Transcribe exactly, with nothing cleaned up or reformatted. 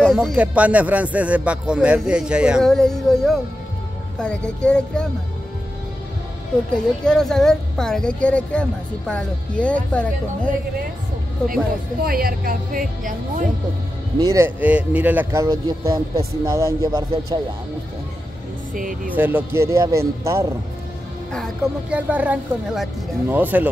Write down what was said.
¿Cómo que panes franceses va a comer, Pues sí, Chayanne? Por eso le digo yo, ¿para qué quiere crema? Porque yo quiero saber para qué quiere crema, si para los pies, para comer. Regreso. Me costó hallar café, ya no hay. Mire, eh, mire, la Karol G está empecinada en llevarse al Chayanne, usted. ¿En serio? Se lo quiere aventar. Ah, ¿cómo que al barranco me va a tirar? No, se lo